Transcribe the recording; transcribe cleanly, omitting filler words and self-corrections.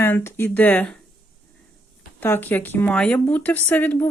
Іде так, як і має бути, все відбувається.